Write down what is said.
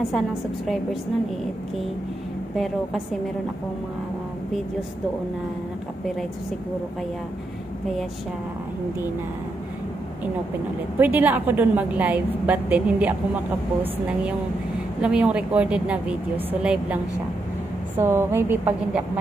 Sanang subscribers nun eh, 8K. Pero kasi meron akong mga videos doon na naka-copyright. So siguro kaya siya hindi na inopen ulit. Pwede lang ako doon mag-live, but then hindi ako makapost ng yung, alam mo yung recorded na video. So live lang siya. So maybe pag hindi ako